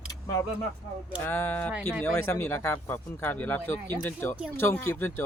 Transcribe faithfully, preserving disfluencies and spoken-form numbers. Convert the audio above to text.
มาเริ่มมา ครับคลิปนี้เอาไว้ซ้ำนี้แล้วครับ ขอบคุณครับที่รับชมคลิปจนจบชมคลิปจนจบ